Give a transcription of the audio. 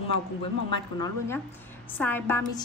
Màu cùng với màu mặt của nó luôn nhá. Size 39.